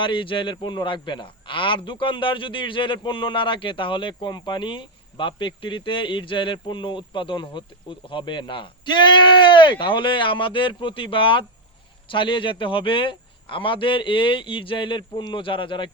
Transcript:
ইসরায়েলের পণ্য রাখবে না। আর দোকানদার যদি ইসরায়েলের পণ্য না রাখে তাহলে কোম্পানি বা ফ্যাক্টরিতে ইসরায়েলের পণ্য উৎপাদন হবে না। তাহলে আমাদের প্রতিবাদ চালিয়ে যেতে হবে। আমাদের এই ইসরায়েলের পণ্য যারা যারা